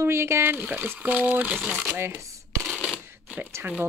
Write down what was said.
Again. We've got this gorgeous necklace. It's a bit tangled.